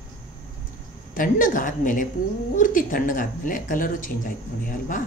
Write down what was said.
ತಣ್ಣಗಾದಮೇಲೆ, ಪೂರ್ತಿ ತಣ್ಣಗಾದಮೇಲೆ colour change ಆಯ್ತು ನೋಡಿ ಅಲ್ವಾ.